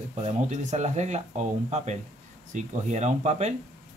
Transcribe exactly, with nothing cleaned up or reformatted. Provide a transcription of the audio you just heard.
Podemos utilizar la regla o un papel. Si cogiera un papel,